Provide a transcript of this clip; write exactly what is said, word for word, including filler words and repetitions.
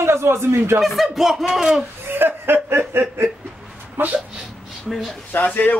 Nka sɛ ɔse mentwa so. Mese bɔ ho. Masa me Hyɛ aseɛ yɛ.